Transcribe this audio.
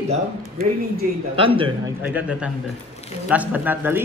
Dub? Brainy J Dub. Thunder. I got the Thunder. Last but not the least.